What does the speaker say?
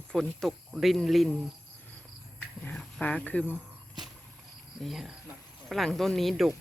ฝนตกรินริน นะคะฟ้าครึ้ม นี่ค่ะฝรั่งต้นนี้ดก